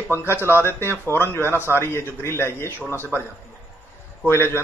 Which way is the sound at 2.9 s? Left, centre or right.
Right.